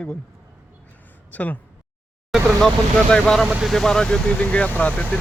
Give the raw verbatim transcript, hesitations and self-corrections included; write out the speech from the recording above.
निघून. चला मित्रांनो, आपण करत आहे बारामती ते बारा ज्योतिर्लिंग यात्रा. तेथील.